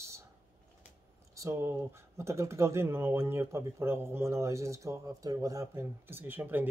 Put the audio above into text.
So, matagal-tagal din, mga one year pa before ako kumuha ng license ko after what happened. Kasi syempre hindi